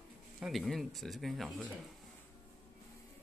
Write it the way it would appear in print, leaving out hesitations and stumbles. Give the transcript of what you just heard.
那里面只是跟你讲说。